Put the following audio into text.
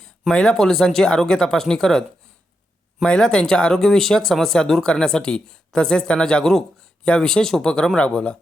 महिला पोलिसांची आरोग्य तपासणी करत महिला त्यांच्या आरोग्यविषयक समस्या दूर करण्यासाठी तसेच त्यांना जागरूक या विशेष उपक्रम राबवला.